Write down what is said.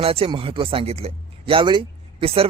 महत्त्व सांगितले. यावेळी पिसर.